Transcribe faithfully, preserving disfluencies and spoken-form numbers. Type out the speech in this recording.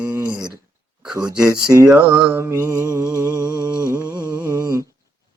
খুঁজেছি আমি।